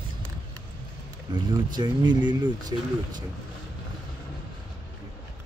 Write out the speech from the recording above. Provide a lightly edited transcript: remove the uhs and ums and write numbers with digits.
Luchay, mili, luchay, luchay.